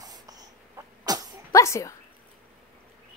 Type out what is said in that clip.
Bless you.